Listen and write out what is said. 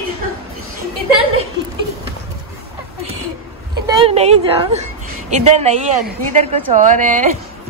इधर नहीं, इधर नहीं जाओ, इधर नहीं है, इधर कुछ और है।